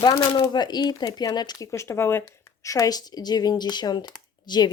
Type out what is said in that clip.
Bananowe i te pianeczki kosztowały 6,99.